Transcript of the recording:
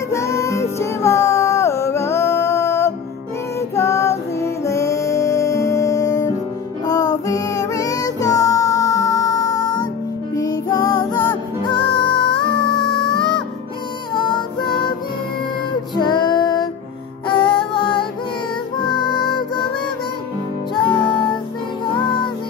Face tomorrow because he lives. All fear is gone because I know he holds the future, and life is worth the living just because.